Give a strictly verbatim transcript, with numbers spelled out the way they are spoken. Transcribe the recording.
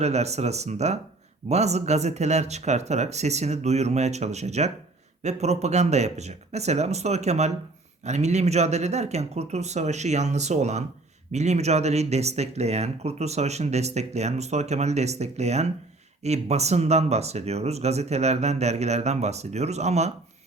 Sırasında bazı gazeteler çıkartarak sesini duyurmaya çalışacak ve propaganda yapacak. Mesela Mustafa Kemal, hani milli mücadele derken Kurtuluş Savaşı yanlısı olan, milli mücadeleyi destekleyen, Kurtuluş Savaşı'nı destekleyen, Mustafa Kemal'i destekleyen e, basından bahsediyoruz. Gazetelerden, dergilerden bahsediyoruz ama